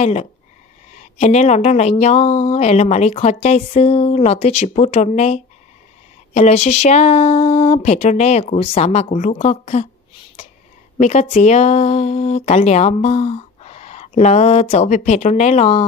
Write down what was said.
Lawm. Es neb los nrog lawv nyob es lawv mam li kho caij xwb los twb tsis pub rau neb. Es lawv siab siab phem rau neb, kuv xav mas kuv hlub koj kawg. Me koj txiv, kav liam mog, lawv txawm ua phem phem rau neb los.